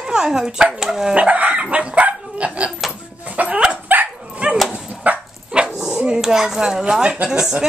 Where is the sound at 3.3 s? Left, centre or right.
Right.